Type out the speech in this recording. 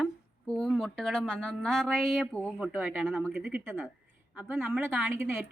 പൂവും മുട്ടുകളും വന്ന് നിറയെ പൂവും മുട്ടുമായിട്ടാണ് നമുക്കിത് കിട്ടുന്നത്. അപ്പോൾ നമ്മൾ കാണിക്കുന്ന.